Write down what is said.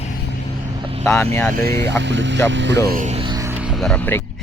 आत्ता आम्ही आलोय अकलूजच्या पुढं, जरा ब्रेक.